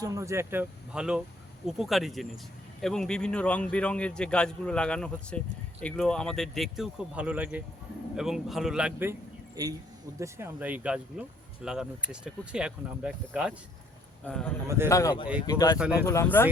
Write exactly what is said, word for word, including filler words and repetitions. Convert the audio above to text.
জন্য যে একটা ভালো উপকারী জিনিস এবং বিভিন্ন রং বেরঙের যে গাছগুলো লাগানো হচ্ছে, এগুলো আমাদের দেখতেও খুব ভালো লাগে এবং ভালো লাগবে। এই উদ্দেশ্যে আমরা এই গাছগুলো লাগানোর চেষ্টা করছি। এখন আমরা একটা গাছ আহ, আমাদের লাগাবো। এই এই গাছ পাগল আমরা।